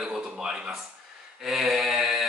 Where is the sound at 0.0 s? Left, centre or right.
Centre.